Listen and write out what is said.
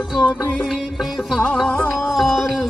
को भी निसार।